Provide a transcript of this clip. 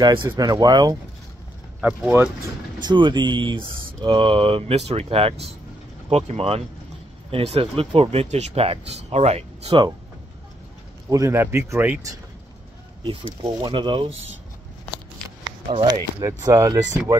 Guys, it's been a while. I bought two of these mystery packs, Pokemon, and it says look for vintage packs. All right, so wouldn't that be great if we pull one of those? All right, let's see what.